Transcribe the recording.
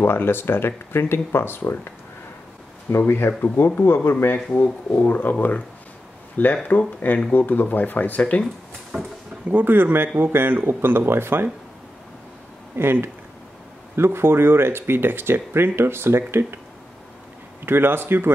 Wireless direct printing password. Now we have to go to our MacBook or our laptop and go to the Wi-Fi setting. Go to your MacBook and open the Wi-Fi and look for your HP DeskJet printer, select it. It will ask you to